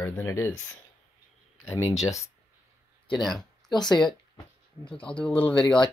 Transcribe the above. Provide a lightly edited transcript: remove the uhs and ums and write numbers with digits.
Than it is. I mean, just, you know, you'll see it. I'll do a little video like